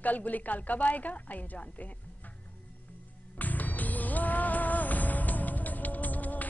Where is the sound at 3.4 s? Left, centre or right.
Left.